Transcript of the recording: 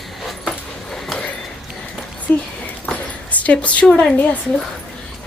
Steps చూడండి అసలు.